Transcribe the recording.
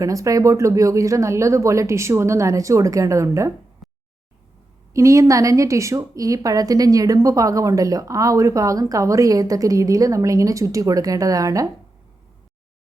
Spray ബോട്ടിൽ ഉപയോഗിച്ചിട്ട് നല്ലതുപോലെ tissue ഒന്ന് നനച്ചു കൊടുക്കേണ്ടതുണ്ട്. ഇനി ഈ നനഞ്ഞ ടിഷ്യൂ ഈ പഴത്തിന്റെ ഞെടുമ്പ് ഭാഗമുണ്ടല്ലോ, ആ ഒരു ഭാഗം കവർ ചെയ്യത്തക്ക രീതിയിൽ നമ്മളിങ്ങനെ ചുറ്റി കൊടുക്കേണ്ടതാണ്.